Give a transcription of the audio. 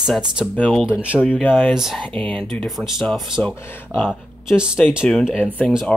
Sets to build and show you guys and do different stuff. So just stay tuned, and things